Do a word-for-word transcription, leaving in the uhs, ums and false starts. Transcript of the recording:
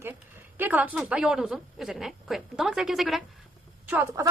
Geri kalan tuzumuzu da yoğurdumuzun üzerine koyalım. Damak zevkinize göre çoğaltıp azaltıp.